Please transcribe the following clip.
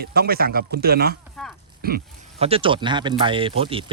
ต้องไปสั่งกับคุณเตือนเนาะ ค่ะ เขาจะจดนะฮะเป็นใบ Post-it.